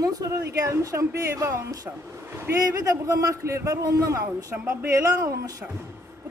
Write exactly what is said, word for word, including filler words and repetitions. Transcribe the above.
Ondan sonra da gəlmişəm, bir evi almışam. Bir evi də burada makler var, ondan almışam. Bax, belə almışam.